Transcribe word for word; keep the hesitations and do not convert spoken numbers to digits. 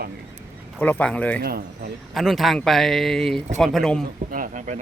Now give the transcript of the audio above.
ฝั่งอีก คนละฝั่งเลย อ่า อันนู้นทางไปนครพนม อ่าทางไป